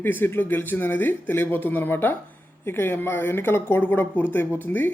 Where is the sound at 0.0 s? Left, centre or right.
Left.